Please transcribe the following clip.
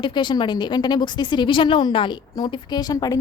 Notification పడింది, వెంటనే books తీసి రివిజన్లో ఉండాలి. నోటిఫికేషన్ పడింది.